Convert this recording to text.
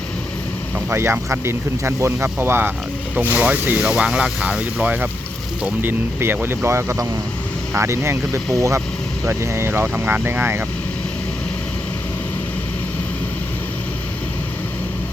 ต้องพยายามคัดดินขึ้นชั้นบนครับเพราะว่าตรง104เราวางรากฐานไว้เรียบร้อยครับถมดินเปียกไว้เรียบร้อยก็ต้องหาดินแห้งขึ้นไปปูครับเพื่อที่ให้เราทำงานได้ง่ายครับ